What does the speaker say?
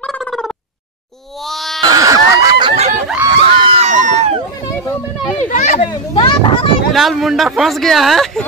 फिलहाल मुंडा फंस गया है।